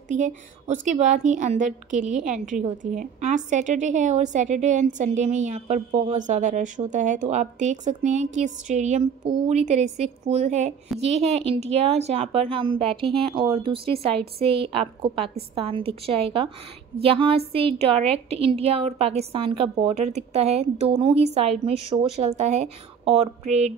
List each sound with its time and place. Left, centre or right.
0.1 s a woman's voice: right